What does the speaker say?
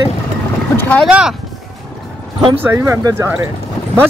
कुछ खाएगा? हम सही में अंदर जा रहे हैं। बस।